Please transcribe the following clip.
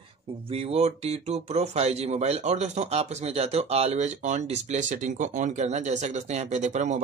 Vivo T2 Pro 5G mobile और दोस्तों आप उसमें चाहते हो always on display setting को ऑन करना। जैसा कि दोस्तों यहाँ पे देख पा रहे हो।